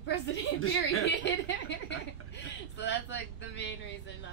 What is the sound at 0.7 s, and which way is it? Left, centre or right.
A woman's voice, left.